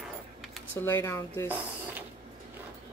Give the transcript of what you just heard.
To lay down this.